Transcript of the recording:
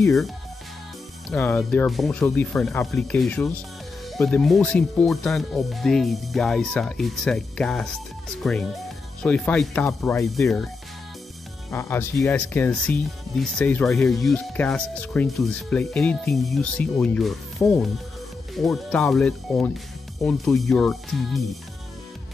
Here, there are a bunch of different applications, but the most important update, guys, it's a cast screen. So if I tap right there, as you guys can see, this says right here, use cast screen to display anything you see on your phone or tablet onto your TV.